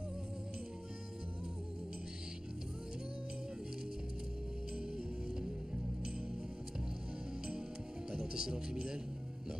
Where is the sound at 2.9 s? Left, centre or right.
Centre.